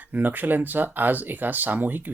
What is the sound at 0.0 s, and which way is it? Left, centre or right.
Speech, right.